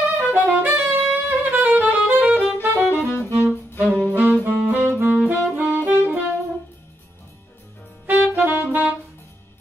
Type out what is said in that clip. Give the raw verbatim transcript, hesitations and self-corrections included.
(no speech)